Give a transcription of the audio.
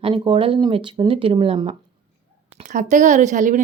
అని కోడలిని మెచ్చుకుంది తిరుమలమ్మ. అత్తగారు చలివిడి.